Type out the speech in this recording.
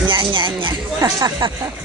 Ña, ña, ña.